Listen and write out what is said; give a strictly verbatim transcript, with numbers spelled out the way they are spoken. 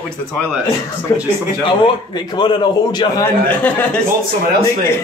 Me to the toilet. Some just some I walk, mate, come on and I'll hold your hand. Yeah. Hold someone else, mate.